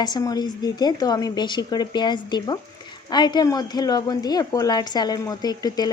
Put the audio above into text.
কাঁচামরিচ দিতে, তো আমি বেশি করে পেঁয়াজ দিব। আর এটার মধ্যে লবণ দিয়ে পোলার চালের মতো একটু তেলে।